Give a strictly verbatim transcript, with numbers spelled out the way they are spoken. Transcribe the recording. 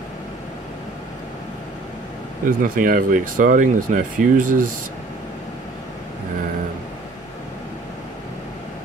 There's nothing overly exciting, there's no fuses. Um,